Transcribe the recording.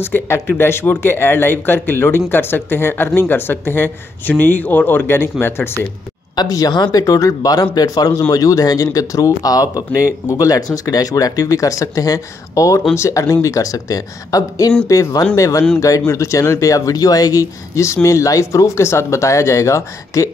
के active dashboard के add live करके लोडिंग कर सकते हैं, अर्निंग कर सकते हैं यूनिक और ऑर्गेनिक मेथड से। अब यहाँ पे टोटल 12 प्लेटफॉर्म्स मौजूद हैं जिनके थ्रू आप अपने गूगल एडसेंस के डैशबोर्ड एक्टिव भी कर सकते हैं और उनसे अर्निंग भी कर सकते हैं। अब इन पे one by one guide me Urdu channel पे अब वीडियो आएगी जिसमें लाइव प्रूफ के साथ बताया जाएगा कि।